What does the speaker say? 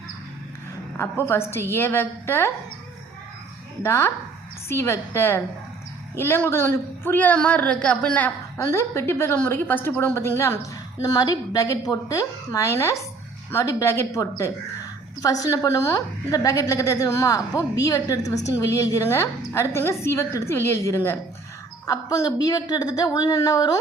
அப்போது first A vector dot C vector. இல்லை, உங்களுக்கு கொஞ்சம் புரியாத மாதிரி இருக்குது அப்படின்னா வந்து பெட்டி பெருக்கல் முறைக்கு ஃபஸ்ட்டு போடுவோம் பார்த்தீங்களா? இந்த மாதிரி ப்ராக்கெட் போட்டு மைனஸ், மறுபடியும் ப்ராக்கெட் போட்டு ஃபஸ்ட்டு என்ன பண்ணுவோம்? இந்த ப்ராக்கெட்டில் இருக்கிறத எழுதுவோமா? அப்போது பி வெக்டர் எடுத்து ஃபஸ்ட்டு இங்கே வெளியே எழுதிருங்க. அடுத்து இங்கே சி வெக்டர் எடுத்து வெளியே எழுதிருங்க. அப்போ இங்கே பி வெக்டர் எடுத்துகிட்டா உள்ள என்ன வரும்?